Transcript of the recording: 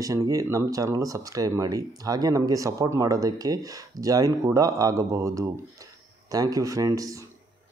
ನಮ್ಮ channel subscribe ಮಾಡಿ, ಹಾಗೆ ನಮಗೆ ಸಪೋರ್ಟ್ ಮಾಡೋದಕ್ಕೆ ಜಾಯಿನ್ ಕೂಡ ಆಗಬಹುದು. Thank you friends.